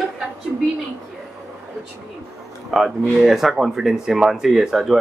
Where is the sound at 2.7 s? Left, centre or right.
Centre.